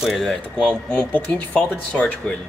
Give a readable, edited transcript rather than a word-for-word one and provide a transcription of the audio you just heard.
Com ele, velho. Tô com um pouquinho de falta de sorte com ele.